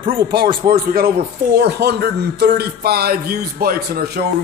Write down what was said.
Approval Powersports, we got over 435 used bikes in our showroom.